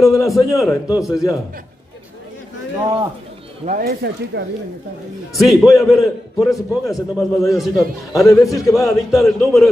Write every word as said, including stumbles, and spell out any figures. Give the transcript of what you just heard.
De la señora, entonces ya. No, la esa chica arriba está. Sí, voy a ver, por eso póngase nomás más allá. Ha de decir que va a dictar el número.